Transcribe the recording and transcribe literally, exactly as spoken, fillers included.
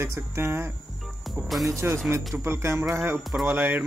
देख सकते हैं ऊपर नीचे, उसमें ट्रिपल कैमरा है, ऊपर वाला एड।